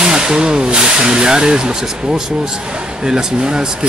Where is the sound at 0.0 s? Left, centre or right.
Centre.